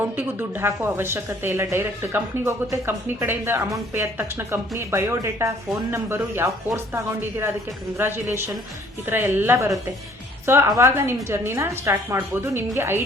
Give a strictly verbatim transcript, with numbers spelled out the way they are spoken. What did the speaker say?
ಅಕೌಂಟಿಗೂ ದುಡ್ಡು ಹಾಕೋ ಅವಶ್ಯಕತೆ ಇಲ್ಲ. ಡೈರೆಕ್ಟ್ ಕಂಪ್ನಿಗೆ ಹೋಗುತ್ತೆ. ಕಂಪ್ನಿ ಕಡೆಯಿಂದ ಅಮೌಂಟ್ ಪೇ ಆದ ತಕ್ಷಣ company biodata, phone number, ಯಾವ ಕೋರ್ಸ್ ತಗೊಂಡಿದ್ದೀರಾ, ಅದಕ್ಕೆ ಕಂಗ್ರ್ಯಾಚುಲೇಷನ್, ಈ ಥರ ಎಲ್ಲ ಬರುತ್ತೆ. ಸೊ ಆವಾಗ ನಿಮ್ಮ ಜರ್ನಿನ ಸ್ಟಾರ್ಟ್ ಮಾಡ್ಬೋದು. ನಿಮಗೆ ಐ.